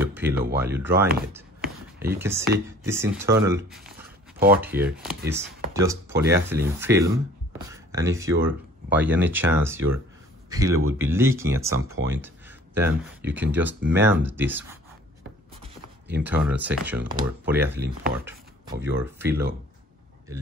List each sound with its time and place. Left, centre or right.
0.0 s a sound: centre
0.6 s a man's voice: centre
11.8 s speech: right
12.1 s speech: centre
16.2 s speech: centre